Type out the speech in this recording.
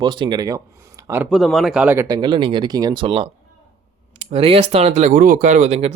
Posting கிடைக்கும். அற்புதமான காலகட்டங்களில் நீங்கள் இருக்கீங்கன்னு சொல்லலாம். விரயஸ்தானத்தில் குரு உட்காருவதுங்கிறது.